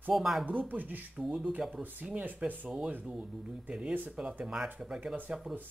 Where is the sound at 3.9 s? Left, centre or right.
Right.